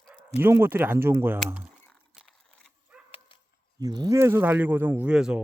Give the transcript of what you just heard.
이런 것들이 안 좋은 거야. 이 위에서 달리거든, 위에서.